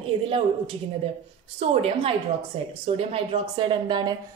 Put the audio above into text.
ഏതിലാണ് ഉറ്റിക്കുന്നത്? Sodium hydroxide. Sodium hydroxide എന്താണ്?